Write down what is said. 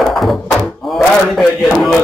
Fire pit just.